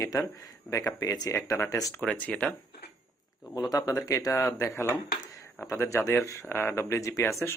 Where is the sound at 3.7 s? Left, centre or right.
Left.